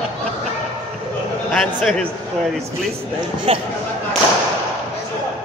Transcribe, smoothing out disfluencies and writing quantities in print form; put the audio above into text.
Answer his queries, please. Thank you.